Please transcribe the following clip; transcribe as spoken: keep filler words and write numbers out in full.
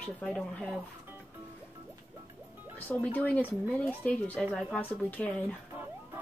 If I don't have. So I'll be doing as many stages as I possibly can.